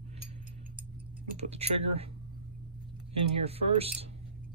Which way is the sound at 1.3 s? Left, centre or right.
Centre.